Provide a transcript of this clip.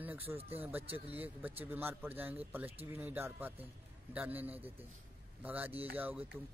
सोचते हैं बच्चे के लिए कि बच्चे बीमार पड़ जाएंगे, प्लास्टिक भी नहीं डाल पाते हैं, डालने नहीं देते, भगा दिए जाओगे तुम।